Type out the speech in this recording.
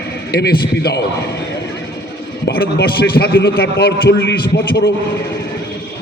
MSP দাও। ভারতবর্ষের স্বাধীনতার পর 40 বছরও।